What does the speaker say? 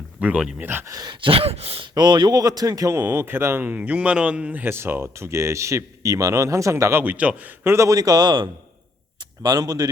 물건입니다. 자, 요거 같은 경우 개당 6만원 해서 두 개 12만원 항상 나가고 있죠. 그러다 보니까 많은 분들이